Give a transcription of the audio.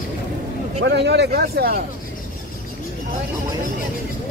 Bueno, señores, gracias.